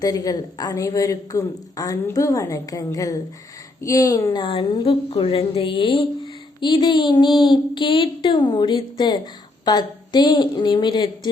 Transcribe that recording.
பக்தர்கள் அனைவருக்கும் அன்பு வணக்கங்கள். என் அன்பு குழந்தையே, இதை நீ கேட்டு முடித்த 10 நிமிடத்தில்.